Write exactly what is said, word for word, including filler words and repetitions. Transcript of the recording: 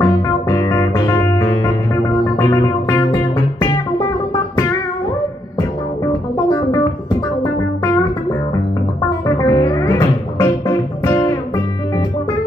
(no speech)